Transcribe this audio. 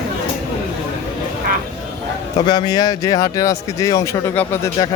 তবে আমি যে হাটের আজকে যেই অংশটুকু আপনাদের দেখা।